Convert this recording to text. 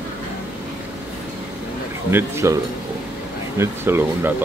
Schnitzel, Schnitzel 100.